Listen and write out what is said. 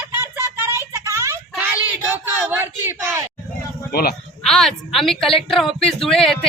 सरकारचं करायचं काय? खाली डोकं वरती पाय. बोला. आज आम्ही कलेक्टर ऑफिस धुळे येथे.